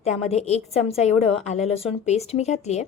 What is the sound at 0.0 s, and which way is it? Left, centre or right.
A woman's voice, left.